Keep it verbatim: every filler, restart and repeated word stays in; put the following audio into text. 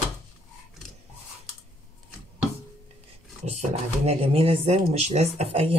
بصوا العجينة جميلة إزاي ومش لازقه في اي.